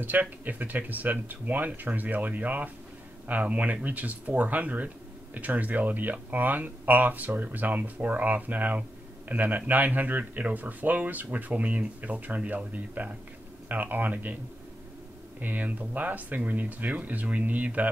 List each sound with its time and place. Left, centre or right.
0.0 s speech: right
15.4 s speech: right